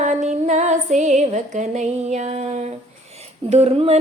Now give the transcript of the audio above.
ನಿನ್ನ ಸೇವಕನಯ್ಯ. ದುರ್ಮ.